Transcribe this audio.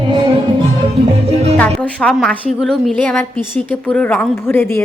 তারপর সব মাসিগুলো মিলে আমার পিসিকে পুরো রং ভরে দিয়ে।